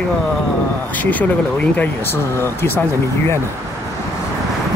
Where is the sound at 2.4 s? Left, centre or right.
Left.